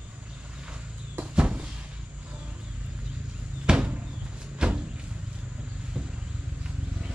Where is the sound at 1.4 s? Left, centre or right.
Right.